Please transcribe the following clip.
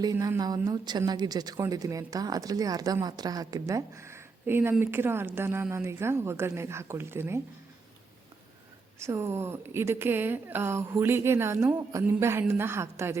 ಹುಳಿನ ನಾನು ಚೆನ್ನಾಗಿ ಜಜ್ಕೊಂಡಿದ್ದೀನಿ ಅಂತ ಅದರಲ್ಲಿ ಅರ್ಧ ಮಾತ್ರ ಹಾಕಿದ್ದೆ. ಇನ್ನು ಮಿಕ್ಕಿರೋ ಅರ್ಧನ ನಾನೀಗ ಒಗ್ಗರಣೆಗೆ ಹಾಕ್ಕೊಳ್ತೀನಿ. ಸೊ ಇದಕ್ಕೆ ಹುಳಿಗೆ ನಾನು ನಿಂಬೆಹಣ್ಣನ್ನ ಹಾಕ್ತಾಯಿದ್ದೀನಿ.